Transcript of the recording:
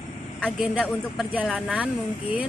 Agenda untuk perjalanan mungkin.